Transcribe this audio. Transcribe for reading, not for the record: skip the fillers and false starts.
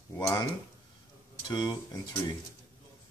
1, 2, and 3.